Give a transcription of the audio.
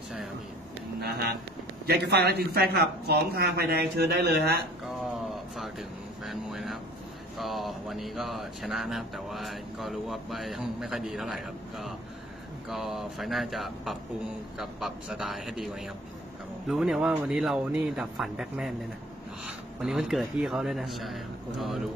ใช่ครับพี่ นะฮะอยากจะฝากอะไรถึงแฟนคลับของทางไฟแดงเชิญได้เลยฮะ ก็ฝากถึงแฟนมวยนะครับ ก็วันนี้ก็ชนะนะครับ แต่ว่าก็รู้ว่ายังไม่ค่อยดีเท่าไหร่ครับ ก็ไฟต์หน้าจะปรับปรุงกับปรับสไตล์ให้ดีกว่านี้ครับครับผม รู้เนี่ยว่าวันนี้เรานี่ดับฝันแบ็คแมนเลยนะ วันนี้มันเกิดพี่เขาด้วยนะ ใช่ครับก็รู้